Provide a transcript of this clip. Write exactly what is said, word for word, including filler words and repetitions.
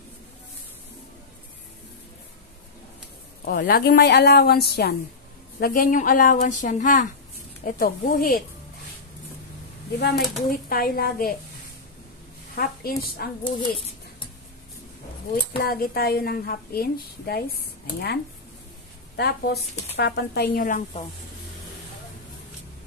Oh, laging may allowance yan. Lagyan yung allowance yan, ha. Ito, guhit. Di ba may guhit tayo lagi? Half inch ang guhit. Guhit lagi tayo ng half inch, guys. Ayan. Tapos, ipapantay nyo lang to.